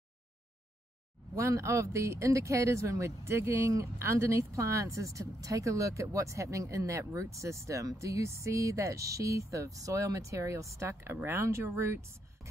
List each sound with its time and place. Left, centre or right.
1.3 s speech: right